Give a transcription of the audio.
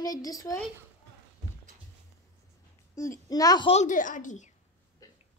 It this way. Now hold it, Adi.